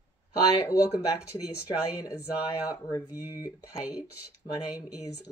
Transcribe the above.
Hi, welcome back to the Australian Zyia review page. My name is